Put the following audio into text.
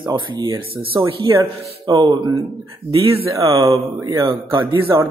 Of years. So here, these are